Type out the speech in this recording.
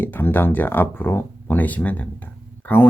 담당자 앞으로 보내시면 됩니다. 강원.